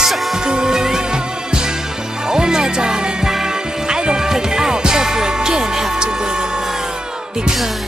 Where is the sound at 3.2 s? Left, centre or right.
Centre.